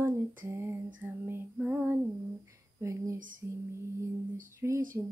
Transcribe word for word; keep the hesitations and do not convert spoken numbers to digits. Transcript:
Hundred tens, I make money move. When you see me in the streets, you